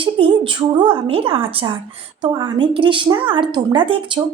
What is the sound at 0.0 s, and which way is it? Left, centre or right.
A woman's voice, right.